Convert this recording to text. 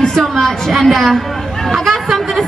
So much, and I got something to